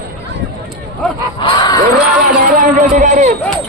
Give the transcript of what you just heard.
గుర్రాల నారాయణ రెడ్డి గారు.